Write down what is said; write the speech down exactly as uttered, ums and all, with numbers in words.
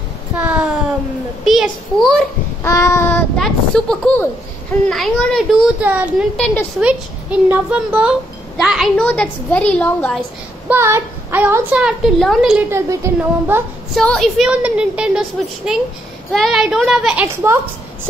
um, P S four. Uh, that's super cool. And I'm gonna do the Nintendo Switch in November. That, I know that's very long, guys, but I also have to learn a little bit in November. So if you want the Nintendo Switch thing, well, I don't have an Xbox.